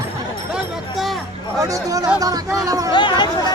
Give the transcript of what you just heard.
2011ला.